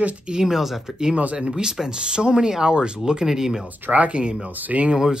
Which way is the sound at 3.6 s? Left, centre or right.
Right.